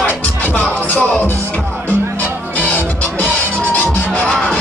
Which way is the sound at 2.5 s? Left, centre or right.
Left.